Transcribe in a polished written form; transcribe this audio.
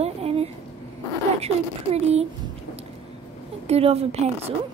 And it's actually pretty good of a pencil.